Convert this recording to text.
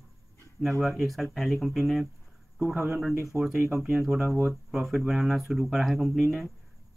लगभग एक साल पहले कंपनी ने 2024 से ही कंपनी ने थोड़ा बहुत प्रॉफिट बनाना शुरू करा है कंपनी ने।